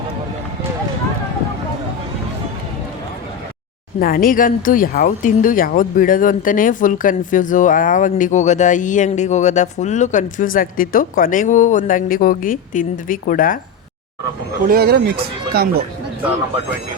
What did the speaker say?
ನನಗಂತೂ ಯಾವ್ದು ತಿಂದು ಯಾವ್ದು ಬಿಡೋದು ಅಂತಲೇ ಫುಲ್ ಕನ್ಫ್ಯೂಸು. ಆ ಅಂಗಡಿಗೆ ಹೋಗೋದ, ಈ ಅಂಗಡಿಗೆ ಹೋಗೋದ, ಫುಲ್ಲು ಕನ್ಫ್ಯೂಸ್ ಆಗ್ತಿತ್ತು. ಕೊನೆಗೂ ಒಂದು ಅಂಗಡಿಗೆ ಹೋಗಿ ತಿಂದ್ವಿ ಕೂಡ. Puliyogare mix combo.